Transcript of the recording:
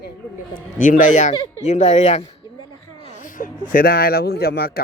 ยิ้มได้ยัง ยิ้มได้หรือยัง ยิ้มได้แล้วค่ะ เสียดายเราเพิ่งจะมากลับ